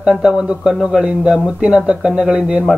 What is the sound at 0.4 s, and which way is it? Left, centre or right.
Speech, centre.